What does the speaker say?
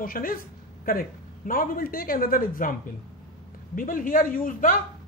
Motion is correct. Now we will take another example. We will here use the